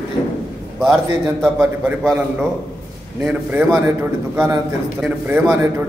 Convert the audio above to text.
Bharatiya Janata party పరిపాలనలో నేను ప్రేమ అనేటువంటి దుకాణాన్ని తెరుస్తాను. నేను ప్రేమ అనేటువంటి.